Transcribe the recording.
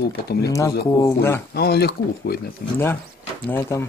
Потом легко на кол, да. А он легко уходит на этом. Да, на этом.